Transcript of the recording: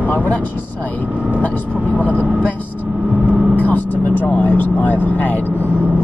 I would actually say that is probably one of the best customer drives I've had.